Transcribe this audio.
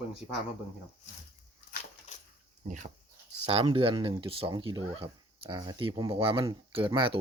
เบิ่งสิพามาเบิ่งพี่น้อง นี่ครับ 3 เดือน 1.2 กิโลครับ ที่ผมบอกว่ามันเกิดมาตัว